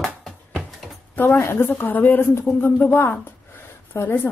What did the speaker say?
طبعا الأجهزة الكهربائية لازم تكون جنب بعض، فلازم.